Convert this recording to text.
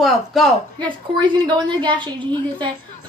12, go. Guys, Corey's gonna go in the gas station. He's gonna say,